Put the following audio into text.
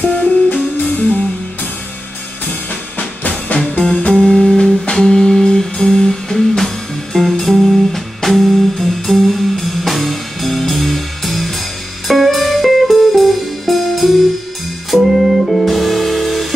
(no speech)